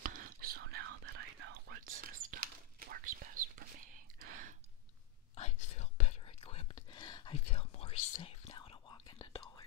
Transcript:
So now that I know what system works best for me, I feel better equipped. I feel more safe now to walk into Dollar.